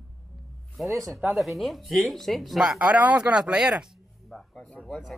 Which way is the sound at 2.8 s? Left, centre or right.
Right.